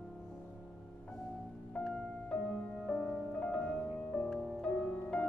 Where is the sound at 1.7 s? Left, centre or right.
Centre.